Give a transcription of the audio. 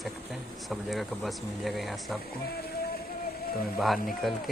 सकते हैं, सब जगह का बस मिल जाएगा यहाँ से आपको। तो मैं बाहर निकल के।